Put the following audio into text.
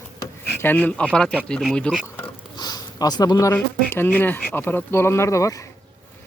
Kendim aparat yaptıydım uyduruk. Aslında bunların kendine aparatlı olanları da var.